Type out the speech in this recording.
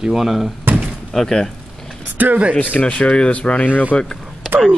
Do you want to? Okay. Let's do this. I'm just going to show you this running real quick.